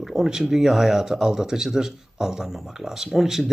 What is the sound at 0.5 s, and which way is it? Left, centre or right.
Speech, centre.